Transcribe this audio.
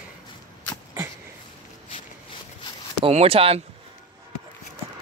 One more time.